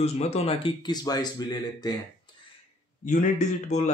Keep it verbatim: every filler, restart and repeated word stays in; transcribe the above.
मत होना कि इक्कीस बाईस भी ले लेते हैं। यूनिट डिजिट बोला।